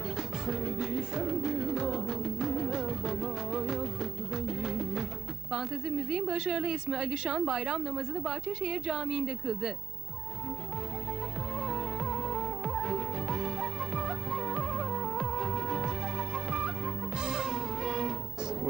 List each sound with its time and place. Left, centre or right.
0.5 s music: centre
5.5 s speech: centre
11.6 s music: centre